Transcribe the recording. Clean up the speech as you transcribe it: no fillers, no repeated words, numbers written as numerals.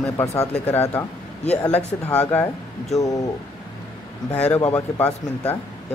मैं प्रसाद लेकर आया था। ये अलग से धागा है जो भैरव बाबा के पास मिलता है। ये।